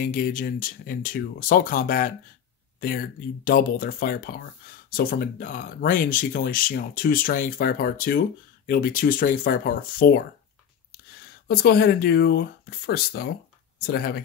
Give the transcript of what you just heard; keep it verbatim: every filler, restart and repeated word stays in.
Engage into, into assault combat, they're, you double their firepower. So from a uh, range, you can only, you know, two strength, firepower two. It'll be two strength, firepower four. Let's go ahead and do, but first though, instead of having